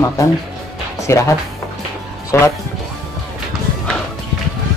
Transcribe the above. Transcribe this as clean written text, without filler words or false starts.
Makan, istirahat, sholat.